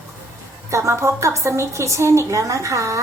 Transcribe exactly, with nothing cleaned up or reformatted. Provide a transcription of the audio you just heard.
กลับมาพบกับ Smith Kitchen อีกแล้วนะคะ